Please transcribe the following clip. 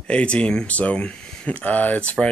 Hey team, so it's Friday.